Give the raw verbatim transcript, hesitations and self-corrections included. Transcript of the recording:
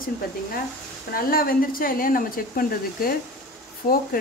பார்த்தீங்களா? இப்போ நல்லா வெந்துருச்சா இல்லையா நம்ம செக் பண்ணுறதுக்கு ஃபோக்.